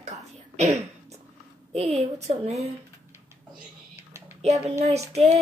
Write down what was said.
Coffee. Hey, what's up, man? You have a nice day.